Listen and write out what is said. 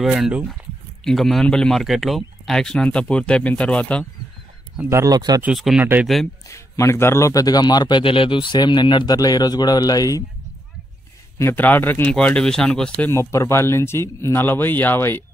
22. ఇంకా మదనపల్లి మార్కెట్లో యాక్షన్ అంతా పూర్తి అయిపోయిన తర్వాత ధరలు ఒకసారి చూసుకున్నట్టయితే మనకి ధరలో పెద్దగా మార్పు అయితే లేదు. సేమ్ నిన్నటి ధరలే ఈరోజు కూడా వెళ్ళాయి. ఇంకా థర్డ్ రకం క్వాలిటీ విషయానికి వస్తే 30 రూపాయల నుంచి 40, 50.